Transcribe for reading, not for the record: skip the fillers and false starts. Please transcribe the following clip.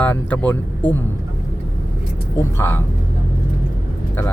าลตำบลอุ้มผาง ตลาด